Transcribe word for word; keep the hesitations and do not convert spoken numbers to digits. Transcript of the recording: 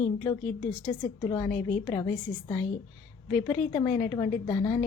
ఇంట్లోకి దుష్టశక్తులు అనేవి ప్రవేశిస్తాయి. విపరీతమైనటువంటి ధనాన్ని.